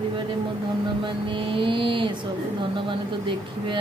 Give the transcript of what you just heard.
ମୋ ଧନମାନେ, ସବୁ ଧନମାନେ ତ ଦେଖିବେ।